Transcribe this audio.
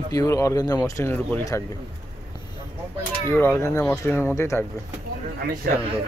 Pure organza মসলিনের উপরেই থাকবে, pure organza মসলিনের মধ্যেই থাকবে।